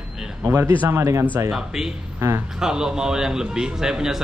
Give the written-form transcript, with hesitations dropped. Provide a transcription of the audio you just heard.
Iya. Oh, berarti sama dengan saya. Tapi kalau mau yang lebih, saya punya.